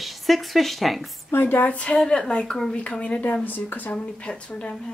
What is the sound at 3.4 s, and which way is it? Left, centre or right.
Speech, left.